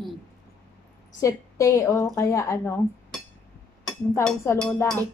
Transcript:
Sette o kaya ano, yung tawag sa lola.